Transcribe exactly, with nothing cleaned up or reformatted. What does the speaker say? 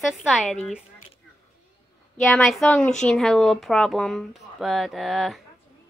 Societies. Yeah, my sewing machine had a little problem, but, uh...